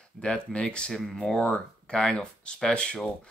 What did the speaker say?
That makes him more kind of special.